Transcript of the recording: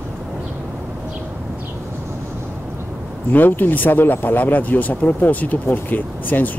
No he utilizado la palabra Dios a propósito porque se ha